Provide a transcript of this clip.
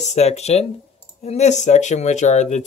Section and this section, which are the